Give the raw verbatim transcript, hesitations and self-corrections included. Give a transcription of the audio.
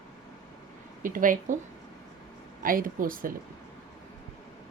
ఇటువైపు ఐదు పూసలు.